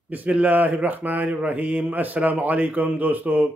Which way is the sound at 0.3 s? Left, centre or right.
Right.